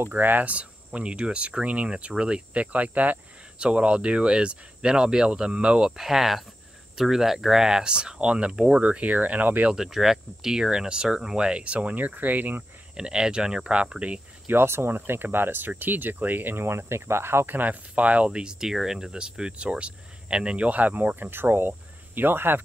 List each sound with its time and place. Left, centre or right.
0.1 s speech: right
3.5 s speech: right
9.8 s speech: centre; by 12.6 s right
12.9 s speech: centre
14.5 s speech: right
21.3 s speech: right